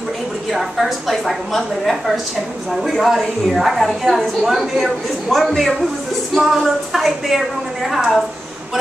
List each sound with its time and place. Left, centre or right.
0.5 s a woman's voice: centre